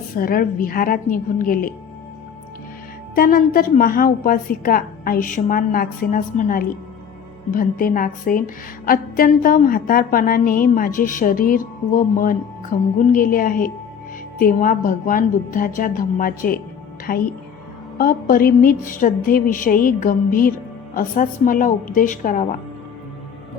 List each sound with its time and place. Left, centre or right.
0.2 s a woman's voice: left
3.2 s a woman's voice: left